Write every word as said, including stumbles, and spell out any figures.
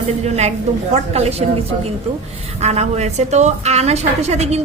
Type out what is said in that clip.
জন্য একদম hot collection কিছু কিন্তু আনা হয়েছে। তো আনার সাথে সাথে কিন্তু।